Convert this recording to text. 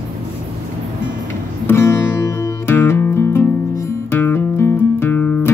(no speech)